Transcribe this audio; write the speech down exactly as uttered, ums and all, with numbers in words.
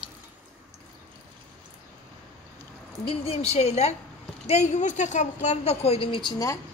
Bildiğim şeyler. Ben yumurta kabukları da koydum içine.